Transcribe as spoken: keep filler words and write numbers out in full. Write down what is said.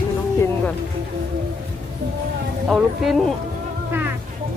ซื้อลูกชิ้นก่อน เอาลูกชิ้น ค่ะ